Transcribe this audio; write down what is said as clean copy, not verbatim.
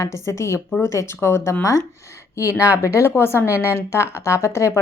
స్థితి ఎప్పుడూ తెచ్చుకోవద్దమ్మా. ఈ నా బిడ్డల కోసం నేనెంత తాపత్రయపడుతున్నానో.